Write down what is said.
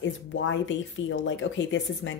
is why they feel like, okay, this is meant